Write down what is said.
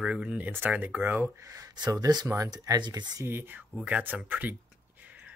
Rooting and starting to grow. So this month, as you can see, we got some pretty